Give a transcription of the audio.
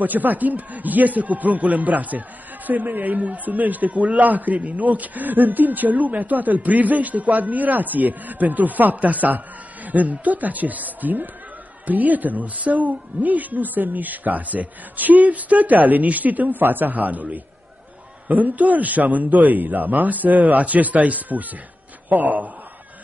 Ceva timp iese cu pruncul în brațe. Femeia îi mulțumește cu lacrimi în ochi, în timp ce lumea toată îl privește cu admirație pentru fapta sa. În tot acest timp, prietenul său nici nu se mișcase, ci stătea liniștit în fața hanului. Întorși amândoi la masă, acesta îi spuse: "Oh,